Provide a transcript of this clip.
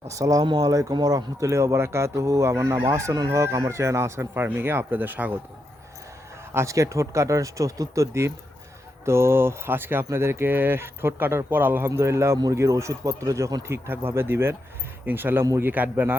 আসসালামু আলাইকুম রহমতুল্লাহ বারাকাতুহু। আমার নাম আহসানুল হক, আমার চ্যানেল আহসান ফার্মিংয়ে আপনাদের স্বাগত। আজকে ঠোঁট কাটার চতুর্থ দিন। তো আজকে আপনাদেরকে ঠোঁট কাটার পর আলহামদুলিল্লাহ মুরগির ওষুধপত্র যখন ঠিকঠাকভাবে দিবেন ইনশাল্লাহ মুরগি কাটবে না।